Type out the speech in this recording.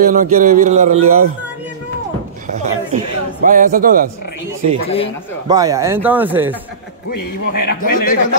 No quiere vivir la realidad. Vaya, ¿están todas? Sí. Vaya, entonces. Uy, vos eras.